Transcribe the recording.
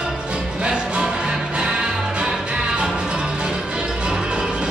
Unless you wanna have it now, right now.